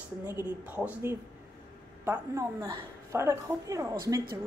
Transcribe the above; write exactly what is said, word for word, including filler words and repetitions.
The negative positive button on the photocopier. I was meant to